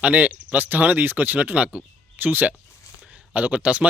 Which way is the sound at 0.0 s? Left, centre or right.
Right.